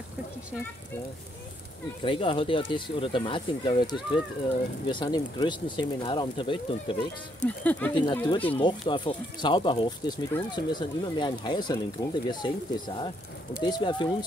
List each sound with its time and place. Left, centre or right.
2.0 s speech: left
7.4 s speech: centre
7.9 s speech: centre
8.5 s speech: centre